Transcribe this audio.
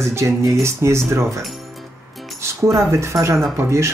Dziennie jest niezdrowe. Skóra wytwarza na powierzchni.